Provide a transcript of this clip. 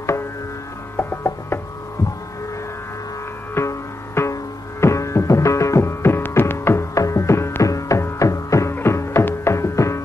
(no speech)